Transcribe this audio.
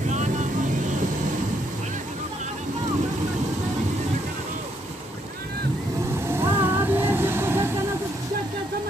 हाँ, अब ये।